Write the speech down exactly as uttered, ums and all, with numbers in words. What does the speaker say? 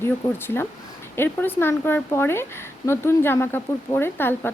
Video করছিলাম। এরপরে স্নান করার পরে নতুন জামা কাপড় পরে তালপাতা।